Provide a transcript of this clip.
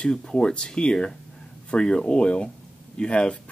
Two ports here for your oil. You have